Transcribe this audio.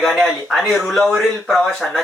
वेगाने आली आणि रुळावरील प्रवाशांना.